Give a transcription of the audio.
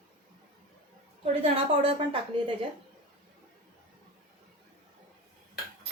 थोडी धणा पावडर पण टाकली आहे त्याच्यात.